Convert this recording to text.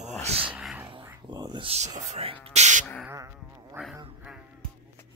All this suffering.